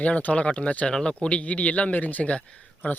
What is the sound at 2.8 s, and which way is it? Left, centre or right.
Speech, left.